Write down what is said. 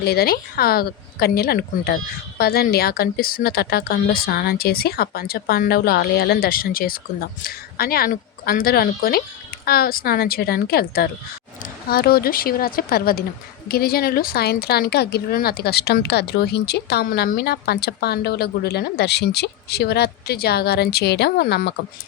లేదని ఆ కన్యలు అనుకుంటారు. పదండి, ఆ కనిపిస్తున్న తటాకంలో స్నానం చేసి ఆ పంచపాండవుల ఆలయాలను దర్శనం చేసుకుందాం అని అందరూ అనుకొని ఆ స్నానం చేయడానికి వెళ్తారు. ఆ రోజు శివరాత్రి పర్వదినం. గిరిజనులు సాయంత్రానికి ఆ గిరులను అతి కష్టంతో అధిరోహించి తాము నమ్మిన పంచపాండవుల గుడులను దర్శించి శివరాత్రి జాగారం చేయడం ఓ నమ్మకం.